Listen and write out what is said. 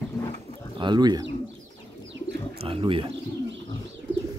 Aluie. Aluie.